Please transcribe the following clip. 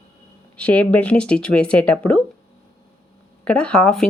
shape బెల్ట్ని stitch వేసేటప్పుడు ఇక్కడ half